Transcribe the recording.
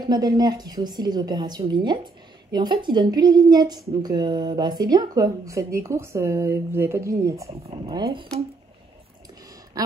Ma belle-mère qui fait aussi les opérations vignettes. Et en fait, ils donnent plus les vignettes. Donc, bah, c'est bien, quoi. Vous faites des courses, vous n'avez pas de vignettes. Enfin, bref.